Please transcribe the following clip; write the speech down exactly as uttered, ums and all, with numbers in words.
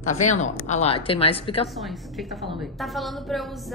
Tá vendo? Olha lá, tem mais explicações. O que que tá falando aí? Tá falando pra eu usar.